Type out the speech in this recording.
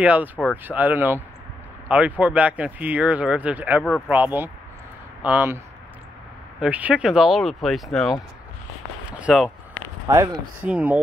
See how this works. I don't know. I'll report back in a few years or if there's ever a problem. There's chickens all over the place now. So I haven't seen mold.